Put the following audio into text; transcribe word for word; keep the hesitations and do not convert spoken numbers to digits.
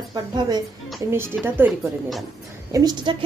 ঝটপটভাবে এই মিষ্টিটা তৈরি করে নিলাম। এই মিষ্টিটা।